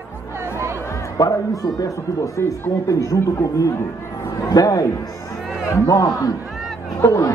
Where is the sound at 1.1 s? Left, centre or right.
Left.